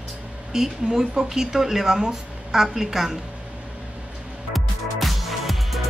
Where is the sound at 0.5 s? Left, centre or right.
Centre.